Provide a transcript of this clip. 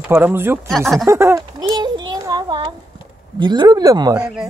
Paramız yok ki bizim. 1 lira var. 1 lira bile mi var? Evet.